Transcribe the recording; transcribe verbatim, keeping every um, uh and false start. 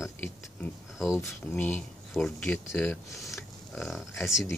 It helps me forget uh, uh, acidic.